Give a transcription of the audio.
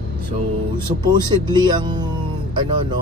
So supposedly ang ano, no,